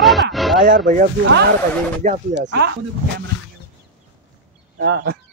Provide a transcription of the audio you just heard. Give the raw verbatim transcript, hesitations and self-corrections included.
हाँ यार भैया, तू मार खा जाएगा, जा तू यहाँ से। हाँ, वो देखो कैमरा लगे हुए। हाँ।